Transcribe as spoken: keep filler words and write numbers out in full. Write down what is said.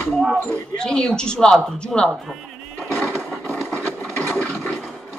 Sì, ho ucciso un altro, giù un altro.